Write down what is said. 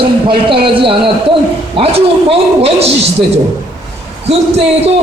발달하지 않았던 아주 먼 원시시대죠. 그때에도.